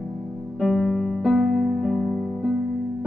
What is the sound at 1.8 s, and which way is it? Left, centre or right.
Music, centre.